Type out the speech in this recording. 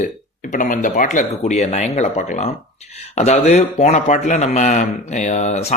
இப்போ நம்ம இந்த பாட்டில் இருக்கக்கூடிய நயங்களை பார்க்கலாம். அதாவது போன பாட்டில் நம்ம